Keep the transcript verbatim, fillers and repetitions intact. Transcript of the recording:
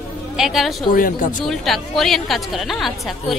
এগারোশো। কোরিয়ান কাজ। দুলটা কোরিয়ান কাজ করে না? আচ্ছা।